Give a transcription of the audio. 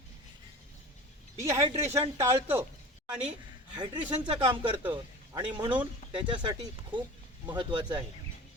Dehydration टाळतं आणि हायड्रेशनचं काम करतं आणि म्हणून त्याच्यासाठी खूप महत्त्वाचं आहे.